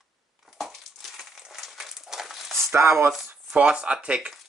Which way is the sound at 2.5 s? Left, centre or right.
Right.